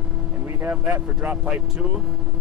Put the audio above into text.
And we have that for drop pipe 2.